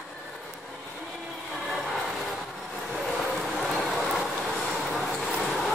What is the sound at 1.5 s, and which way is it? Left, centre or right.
Vehicle, centre.